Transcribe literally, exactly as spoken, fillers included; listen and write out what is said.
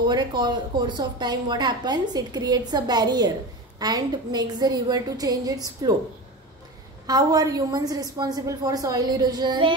Over a course of time, what happens? It creates a barrier and makes the river to change its flow. How are humans responsible for soil erosion?